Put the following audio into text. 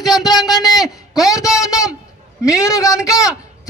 యంత్రాంగాన్ని కోరుతూ ఉన్నాం. మీరు కనుక.